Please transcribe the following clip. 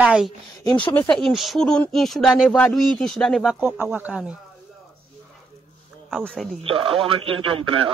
Lie. Him should, mi seh him shouldn't, him shoulda never do it, him shoulda never come. A wah call mi? I would say this. So I want to make him jump in.